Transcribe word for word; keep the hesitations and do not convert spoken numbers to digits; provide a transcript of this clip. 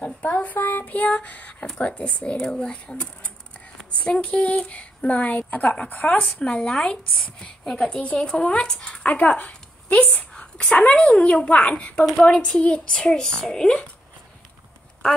Got a butterfly up here. I've got this little like um slinky. My I got my cross, my lights, and I got these unicorn lights. I got this, because I'm only in year one, but I'm going into year two soon.